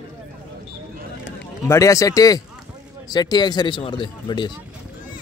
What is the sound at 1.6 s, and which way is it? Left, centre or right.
A man's voice, centre.